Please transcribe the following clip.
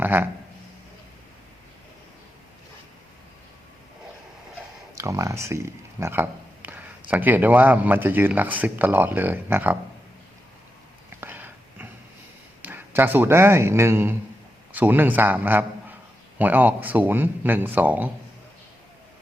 นะฮะ ก็มา 4 นะครับ สังเกตได้ว่ามันจะยืนหลัก10ตลอดเลยนะครับ จากสูตรได้ 1013 นะครับ หวยออก 012